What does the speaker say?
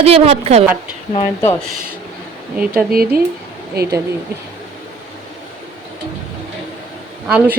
দিয়ে ভাত খাবে। 8, 9, 10, এইটা দিয়ে দিই, এইটা দিয়ে দিই। আলু।